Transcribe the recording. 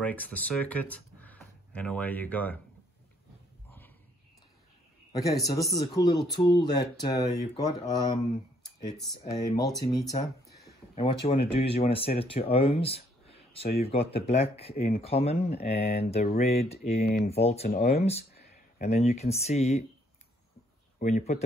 Breaks the circuit, and away you go. Okay, so this is a cool little tool that you've got. It's a multimeter, and what you want to do is you want to set it to ohms. So you've got the black in common and the red in volt and ohms, and then you can see when you put the